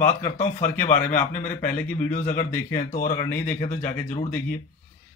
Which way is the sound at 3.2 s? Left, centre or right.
Centre.